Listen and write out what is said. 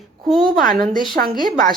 খুব আনন্দের সঙ্গে বাস।